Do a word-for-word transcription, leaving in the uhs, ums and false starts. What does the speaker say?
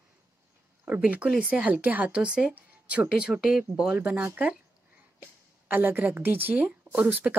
और बिल्कुल इसे हल्के हाथों से छोटे छोटे बॉल बनाकर अलग रख दीजिए और उस पर।